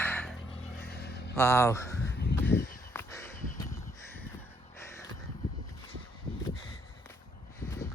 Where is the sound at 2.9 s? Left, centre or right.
Centre.